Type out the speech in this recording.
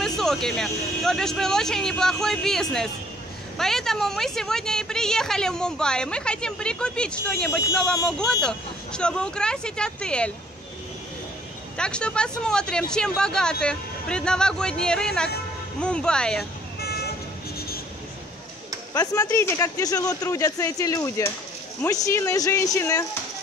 Высокими. То бишь был очень неплохой бизнес. Поэтому мы сегодня и приехали в Мумбаи. Мы хотим прикупить что-нибудь к Новому году, чтобы украсить отель. Так что посмотрим, чем богаты предновогодний рынок Мумбаи. Посмотрите, как тяжело трудятся эти люди. Мужчины, женщины.